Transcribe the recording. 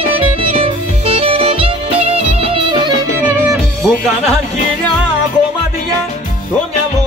Μου κάναν χίλια κομμάτια το μυαλό.